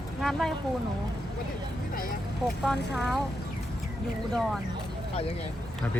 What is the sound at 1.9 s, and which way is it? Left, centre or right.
Vehicle, left.